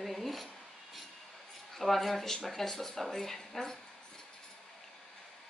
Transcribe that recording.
طبعا هنا مفيش مكان سوسته أو اي حاجة.